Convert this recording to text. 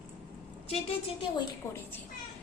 চেটে চেটে ওই করেছে।